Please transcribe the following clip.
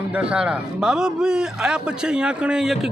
દસાડા. બાબાભાઈ આયા પછી અહીંયા કણે એક.